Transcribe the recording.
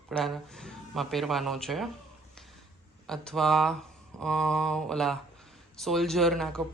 કપડામાં પહેરવાનો છે અથવા ઓલા સોલ્જરના.